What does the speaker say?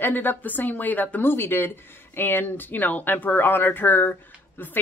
Ended up the same way that the movie did. And, you know, Emperor honored her. The